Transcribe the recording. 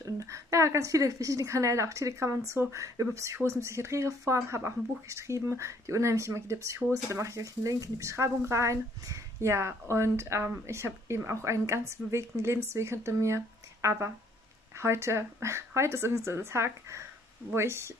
Und ja, ganz viele verschiedene Kanäle, auch Telegram und so, über Psychosen, Psychiatriereform, habe auch ein Buch geschrieben, die unheimliche Magie der Psychose, da mache ich euch einen Link in die Beschreibung rein. Ja, und ich habe eben auch einen ganz bewegten Lebensweg hinter mir, aber heute ist irgendwie so der Tag, wo ich